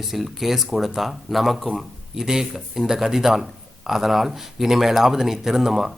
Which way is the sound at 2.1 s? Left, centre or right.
Centre.